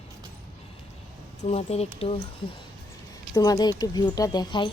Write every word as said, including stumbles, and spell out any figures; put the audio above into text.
তোমাদের একটু তোমাদের একটু ভিউটা দেখাই।